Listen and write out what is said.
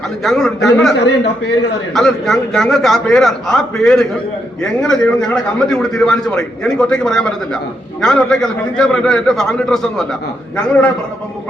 അല്ല, ഞങ്ങൾ അറിയണ്ട, ആ പേരുകൾ അറിയണ്ട. അല്ല, ഞങ്ങൾക്ക് ആ പേരുകൾ എങ്ങനെ ചെയ്യണം ഞങ്ങളുടെ കമ്മിറ്റി കൂടി തീരുമാനിച്ച് പറയും. എനിക്ക് ഒറ്റയ്ക്ക് പറയാൻ പറ്റത്തില്ല. ഞാൻ ഒറ്റയ്ക്കല്ല, ഫിലിം ചേംബർ എന്റെ ഫാമിലി ട്രസ്റ്റ് ഒന്നുമല്ല. ഞങ്ങളുടെ.